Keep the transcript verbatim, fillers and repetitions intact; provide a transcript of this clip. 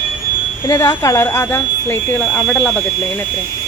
പിന്നെ അതാ കളർ, അതാ സ്ലേറ്റ് കളർ അവിടെയുള്ള ബക്കറ്റിൽ അതിന് എത്ര?